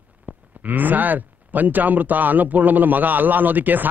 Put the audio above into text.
Sir, ಪಂಚಾಮೃತ ಅನ್ನಪೂರ್ಣಮ್ಮನ ಮಗ ಅಲ್ಲ ಅನ್ನೋದಕ್ಕೆ.